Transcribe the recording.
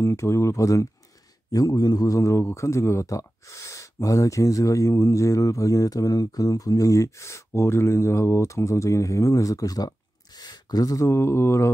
교육을 받은 영국인 후손으로 국한된 것 같다. 만약 케인스가 이 문제를 발견했다면 그는 분명히 오류를 인정하고 통상적인 해명을 했을 것이다. 그러더라도.